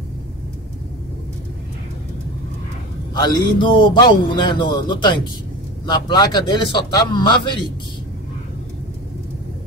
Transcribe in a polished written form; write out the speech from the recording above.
Ali no baú, né? No tanque. Na placa dele só tá Maverick.